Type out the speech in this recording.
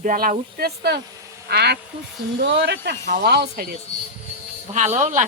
বেলা উঠতেছ তো, আর খুব সুন্দর একটা হাওয়াও ছাড়িয়েছে, ভালোও লাগছে।